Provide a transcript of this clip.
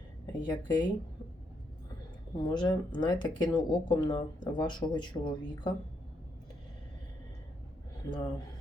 Який, може, знаєте, кинув оком на вашого чоловіка, на